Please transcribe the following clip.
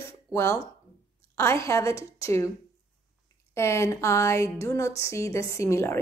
Well, I have it too, and I do not see the similarity.